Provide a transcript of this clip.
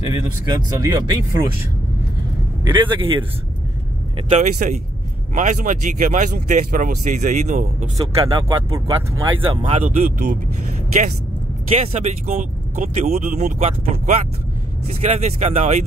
Você vê nos cantos ali, ó, bem frouxa. Beleza, guerreiros? Então é isso aí. Mais uma dica, mais um teste para vocês aí no seu canal 4x4 mais amado do YouTube. Quer saber de conteúdo do mundo 4x4? Se inscreve nesse canal aí.